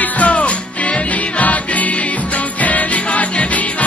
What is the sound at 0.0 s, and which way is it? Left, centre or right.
Music, left.